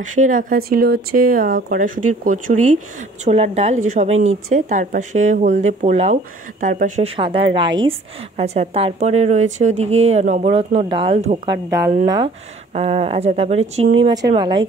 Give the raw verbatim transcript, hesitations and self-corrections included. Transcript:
পাশে রাখা ছিল হচ্ছে কড়াইশুটির কচুরি, ছোলার ডাল যে সবাই নিচ্ছে, তার পাশে হলদে পোলাও, তার পাশে সাদা রাইস। আচ্ছা, তারপরে রয়েছে ওদিকে নবরত্ন ডাল, ধোকার ডালনা, আচ্ছা তারপরে চিংড়ি মাছের মালাই।